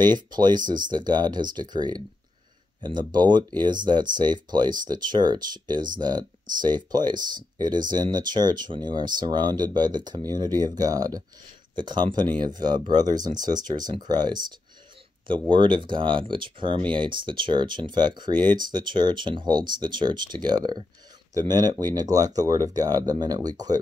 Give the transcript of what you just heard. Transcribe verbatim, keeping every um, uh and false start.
Safe places that God has decreed. And the boat is that safe place. The church is that safe place. It is in the church when you are surrounded by the community of God, the company of uh, brothers and sisters in Christ, the Word of God, which permeates the church, in fact, creates the church and holds the church together. The minute we neglect the Word of God, the minute we quit